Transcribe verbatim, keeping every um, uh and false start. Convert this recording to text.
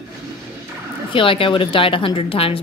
I feel like I would have died a hundred times.